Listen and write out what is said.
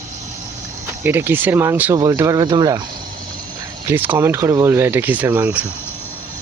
এটা কিসের মাংস বলতে পারবে তোমরা? প্লিজ কমেন্ট করে বলবে এটা কিসের মাংস।